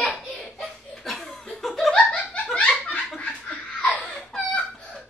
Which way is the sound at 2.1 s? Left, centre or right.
Left.